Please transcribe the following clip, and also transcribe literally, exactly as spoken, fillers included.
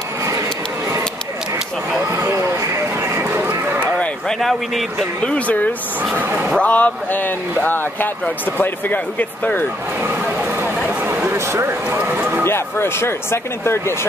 All right, right now we need the losers, Rob and uh, Cat Drugs, to play to figure out who gets third. Get a shirt. Yeah, for a shirt. Second and third get shirts.